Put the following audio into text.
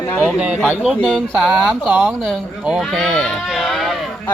โอเค ขออีกรูปหนึ่ง3 2 1โอเค